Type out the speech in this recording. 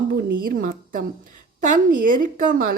நீர் மத்தம் தன் எருக்க.